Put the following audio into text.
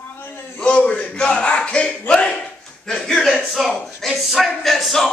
Glory to God. I can't wait to hear that song and sing that song.